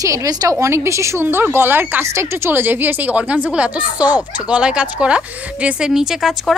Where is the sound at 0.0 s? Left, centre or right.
Right.